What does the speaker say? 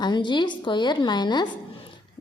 5 square minus.